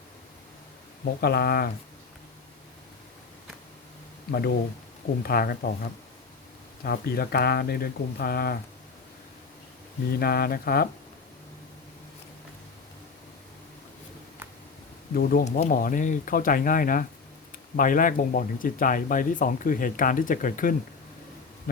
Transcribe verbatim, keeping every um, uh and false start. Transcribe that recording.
มกรา มาดูกุมภากันต่อครับ ชาวปีละกาในเดือนกุมภา มีนานะครับ ดูดวงของพ่อหมอนี่เข้าใจง่ายนะ ใบแรกบ่งบอกถึงจิตใจ ใบที่สองคือเหตุการณ์ที่จะเกิดขึ้น